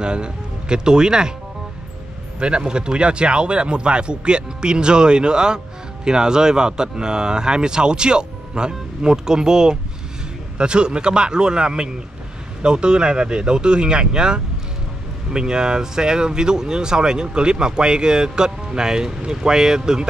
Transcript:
Cái túi này với lại một cái túi đeo chéo với lại một vài phụ kiện pin rời nữa thì là rơi vào tận 26 triệu. Đấy, một combo. Thật sự với các bạn luôn là mình đầu tư này là để đầu tư hình ảnh nhá. Mình sẽ ví dụ như sau này những clip mà quay cận này, quay đứng.